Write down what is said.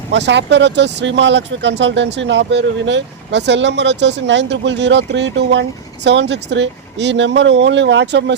మా షాప్ పేరు వచ్చేసి శ్రీ మహాలక్ష్మి కన్సల్టెన్సీ. నా పేరు వినయ్. నా సెల్ నెంబర్ వచ్చేసి 9000321763. ఈ నెంబర్ ఓన్లీ వాట్సాప్.